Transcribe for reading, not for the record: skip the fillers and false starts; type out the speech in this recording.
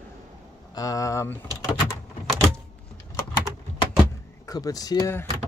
Cupboards here.